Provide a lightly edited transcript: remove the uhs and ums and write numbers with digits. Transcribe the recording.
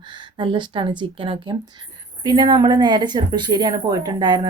നല്ല ഇഷ്ടമാണ് ചിക്കനൊക്കെ. പിന്നെ നമ്മൾ നേരെ ചെർപ്പുളശ്ശേരിയാണ് പോയിട്ടുണ്ടായിരുന്നത്.